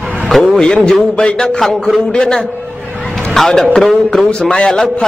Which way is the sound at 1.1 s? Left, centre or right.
Centre.